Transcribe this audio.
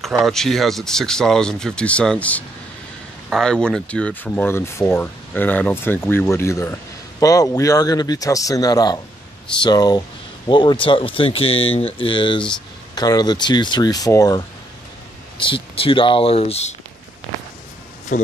Crouch, he has it $6.50. I wouldn't do it for more than $4, and I don't think we would either. But we are going to be testing that out. So what we're thinking is kind of the 2, 3, 4, $2 for the